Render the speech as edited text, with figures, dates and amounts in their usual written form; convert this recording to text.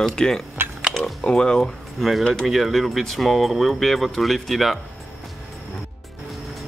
Okay, well, maybe let me get a little bit smaller. We'll be able to lift it up.